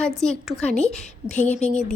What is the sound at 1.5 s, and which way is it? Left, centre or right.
Speech, left.